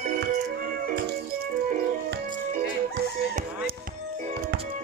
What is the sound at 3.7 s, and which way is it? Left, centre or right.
Music, right.